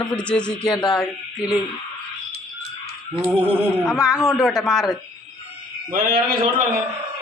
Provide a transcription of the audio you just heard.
പിടിച്ചു വെച്ചിരിക്കണ്ട കിളി. ആ മാങ്ങ കൊണ്ടുപോട്ടെ, മാറ്. വേറെ ഇറങ്ങി, ചോട്ടിലിറങ്ങ.